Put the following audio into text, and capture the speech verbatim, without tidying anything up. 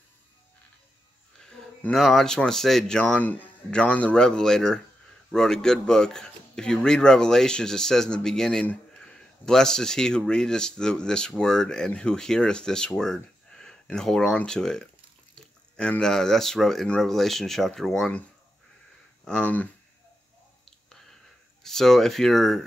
No, I just want to say John, John the Revelator wrote a good book. If you read Revelations, it says in the beginning, blessed is he who readeth the, this word and who heareth this word and hold on to it. And uh, that's in Revelation chapter one. Um, so if you're